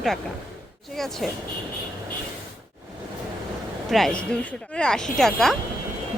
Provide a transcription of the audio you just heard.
টাকা, ঠিক আছে? প্রাইস 200 টাকা, 80 টাকা।